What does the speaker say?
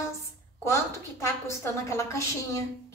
Quanto que tá custando aquela caixinha.